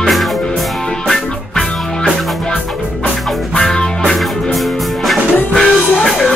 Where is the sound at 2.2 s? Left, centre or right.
Centre.